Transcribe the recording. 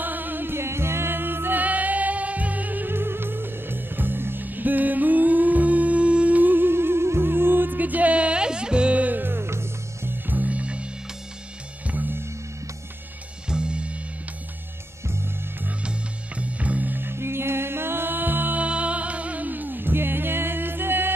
Pieniędzy, by móc gdzieś być. Nie mam pieniędzy.